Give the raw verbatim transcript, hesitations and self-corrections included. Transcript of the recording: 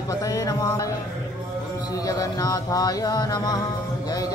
पतये नमः। ओम श्री जगन्नाथाय नमः। जय।